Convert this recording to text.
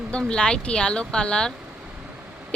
একদম light yellow colour.